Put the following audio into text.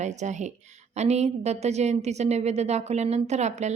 आहे. आणि दत्त जयंतीचं नैवेद्य दाखवल्यानंतर आपल्याला.